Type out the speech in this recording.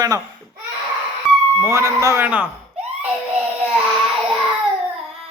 വേണം മോൻ? എന്താ വേണോ?